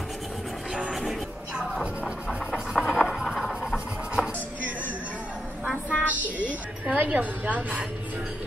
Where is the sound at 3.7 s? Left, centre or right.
Centre.